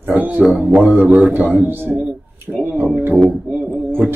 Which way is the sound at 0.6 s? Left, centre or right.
Right.